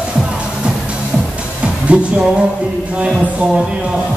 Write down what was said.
Biće ovo i najmasovanija.